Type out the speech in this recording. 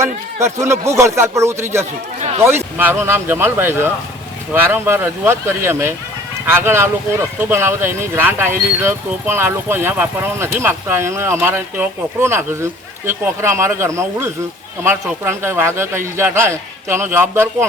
કરશું ને ભૂખ હડતાલ પર ઉતરી જશું. 24. મારું નામ જમાલભાઈ છે. વારંવાર રજૂઆત કરી અમે. આગળ આ લોકો રસ્તો બનાવે છે, એની ગ્રાન્ટ આવેલી છે, તો પણ આ લોકો અહીંયા વાપરવા નથી માગતા. એને અમારે તેઓ કોકરો નાખે છે, એ કોકરા અમારા ઘરમાં ઉડે છે. અમારા છોકરાને કંઈ વાગે, કંઈ ઈજા થાય તો એનો જવાબદાર કોણ?